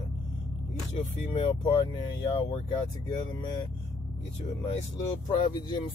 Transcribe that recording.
Get your female partner and y'all work out together, man. Get you a nice little private gym.